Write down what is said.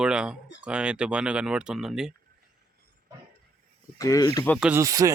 కూడా కాయ అయితే బాగానే కనబడుతుందండి. ఓకే, ఇటు పక్క చూస్తే.